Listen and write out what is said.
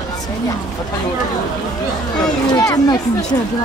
是真的孔雀，知道。